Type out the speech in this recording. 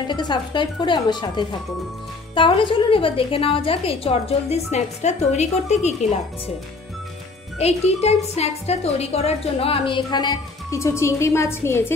চ্যানেলটাকে সাবস্ক্রাইব করে আমার সাথে থাকুন। তাহলে চলুন এবার দেখে নেওয়া যাক এই চটজলদি স্ন্যাক্সটা তৈরি করতে কি কি লাগছে। এই টি টাইম স্ন্যাক্সটা তৈরি করার জন্য আমি এখানে কিছু চিংড়ি মাছ নিয়েছি।